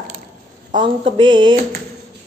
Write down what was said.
અંક 2.